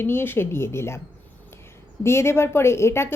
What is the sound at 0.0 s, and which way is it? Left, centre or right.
Speech, left.